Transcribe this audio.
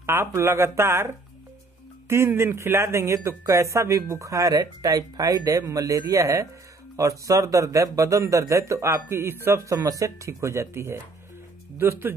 आप लगातार 3 दिन खिला देंगे तो कैसा भी बुखार है, टाइफाइड है, मलेरिया है और सर दर्द है, बदन दर्द है, तो आपकी इस सब समस्या ठीक हो जाती है। दोस्तों।